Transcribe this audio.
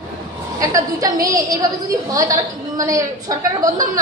একটা দুইটা মেয়ে এইভাবে যদি হয়, তারা মানে সরকারের বদনাম না।